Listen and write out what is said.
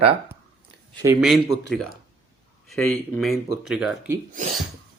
সেই মেইন পত্রিকা আর কি।